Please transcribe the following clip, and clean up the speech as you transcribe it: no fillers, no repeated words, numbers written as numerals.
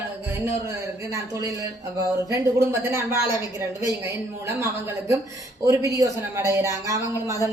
இன்னொருவருக்கு நான் தொழில் ஒரு ரெண்டு குடும்பத்தை நான் வாழ வைக்கிறேன் வைங்க. என் மூலம் அவங்களுக்கும் ஒரு பிரியோசனம் அடைகிறாங்க. அவங்களும் அதன்.